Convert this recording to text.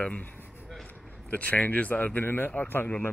the changes that have been in it. I can't even remember.